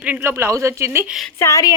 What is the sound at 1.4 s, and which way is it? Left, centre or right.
Speech, left.